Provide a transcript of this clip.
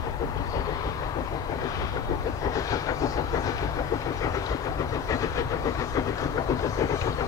(no speech)